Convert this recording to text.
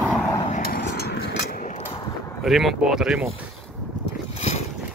Ремонт болып жатыр, ремонт.